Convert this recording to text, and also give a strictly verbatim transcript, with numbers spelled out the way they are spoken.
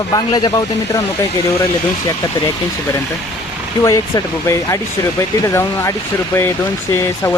बांगल्याच्या पावत्या मित्रांनो काही काही देऊ राहिले दोनशे एकाहत्तर एक्क्याऐंशीपर्यंत किंवा एकसष्ट रुपये, अडीचशे रुपये. तिथे जाऊन अडीचशे रुपये, दोनशे सव्वा.